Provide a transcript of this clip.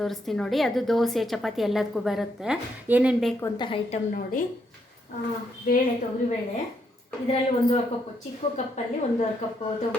ತೋರಿಸ್ತೀನಿ ನೋಡಿ. ಅದು ದೋಸೆ, ಚಪಾತಿ ಎಲ್ಲದಕ್ಕೂ ಬರುತ್ತೆ. ಏನೇನು ಬೇಕು ಅಂತ ಐಟಮ್ ನೋಡಿ. ಬೇಳೆ, ತೊಗರಿಬೇಳೆ. ಇದರಲ್ಲಿ 1.5 ಕಪ್ಪು, ಚಿಕ್ಕ ಕಪ್ಪಲ್ಲಿ 1.5 ಕಪ್ಪು.